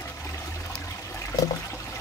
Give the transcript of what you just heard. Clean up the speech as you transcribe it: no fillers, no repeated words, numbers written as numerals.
(no speech)